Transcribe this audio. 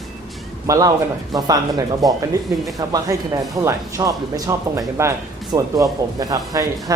มาเล่ากันหน่อย มาฟังกันหน่อย มาบอกกันนิดนึงนะครับว่าให้คะแนนเท่าไหร่ ชอบหรือไม่ชอบตรงไหนกันบ้าง ส่วนตัวผมนะครับให้